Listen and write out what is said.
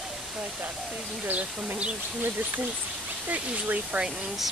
I like that. Please enjoy the flamingos from a distance. They're easily frightened.